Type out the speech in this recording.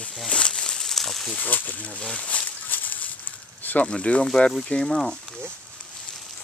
I'll keep looking here, bud. Something to do. I'm glad we came out. Yeah.